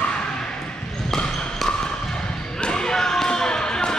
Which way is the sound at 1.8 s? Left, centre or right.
Left.